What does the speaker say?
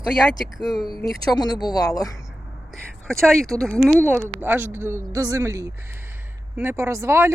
Стоять, як ні в чому не бувало. Хоча їх тут гнуло аж до землі. Не.